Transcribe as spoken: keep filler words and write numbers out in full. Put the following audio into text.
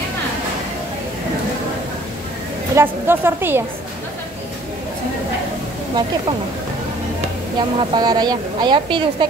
¿Y las dos tortillas? Aquí pongo. Ya vamos a pagar allá. Allá pide usted.